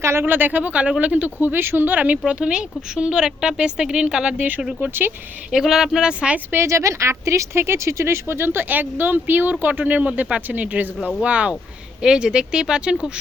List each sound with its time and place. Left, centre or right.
0.0 s speech: right; by 4.4 s centre
4.4 s speech: right
5.5 s speech: centre
6.5 s speech: right; by 13.1 s centre